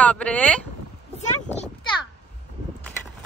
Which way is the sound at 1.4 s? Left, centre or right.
Centre.